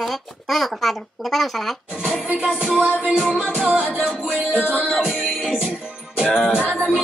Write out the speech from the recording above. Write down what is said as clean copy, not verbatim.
Estou mesmo ocupado. Depois vamos falar. É ficar suave numa boa, tranquila. Eu tô na brisa. Nada me.